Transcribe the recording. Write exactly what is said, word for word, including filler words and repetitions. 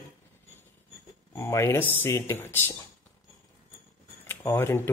Minus C into H, R into.